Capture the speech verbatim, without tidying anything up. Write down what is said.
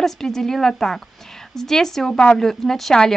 Распределила так. Здесь я убавлю в начале.